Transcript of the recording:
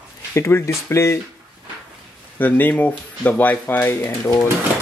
It will display the name of the Wi-Fi and all.